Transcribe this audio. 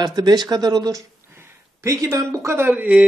Artı 5 kadar olur. Peki ben bu kadar